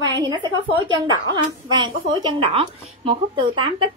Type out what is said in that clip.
Vàng thì nó sẽ có phối chân đỏ ha, vàng có phối chân đỏ, một khúc từ 8 tấc.